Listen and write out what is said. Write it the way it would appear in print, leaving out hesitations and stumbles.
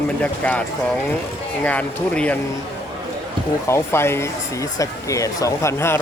บรรยากาศของงานทุเรียน ภูเขาไฟศรีสะเกษ